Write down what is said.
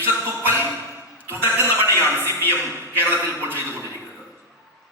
വിഷത്തുപ്പൽ തുടക്കുന്ന പണിയാണ് CPM കേരളത്തിൽ ഇപ്പോൾ ചെയ്തുകൊണ്ടിരിക്കുന്നത്.